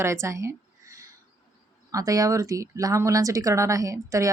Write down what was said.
करायचं आहे. आता यावरती लहान मुलांसाठी करणार आहे तर.